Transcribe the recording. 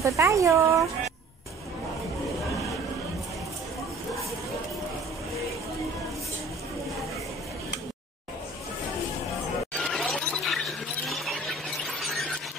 Po tayo.